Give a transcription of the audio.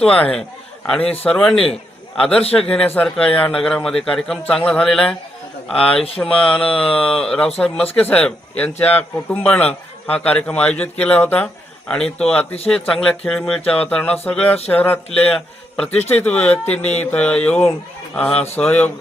आहे आणि सर्वांनी आदर्श घेण्यासारखा या नगरामध्ये कार्यक्रम चांगला झालेला आहे. आयुष्यमान रावसाहेब मस्के साहेब यांच्या कुटुंबानं हा कार्यक्रम आयोजित केला होता आणि तो अतिशय चांगल्या खेळीमेळीच्या वातावरणात सगळ्या शहरातल्या प्रतिष्ठित व्यक्तींनी इथं येऊन सहयोग.